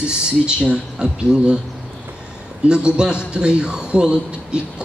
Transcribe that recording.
Свеча оплыла, на губах твоих холод и.